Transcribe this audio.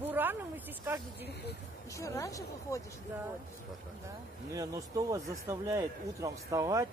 Бурана мы здесь каждый день ходим. Еще раньше выходишь? Да. Да. Не, ну что вас заставляет утром вставать?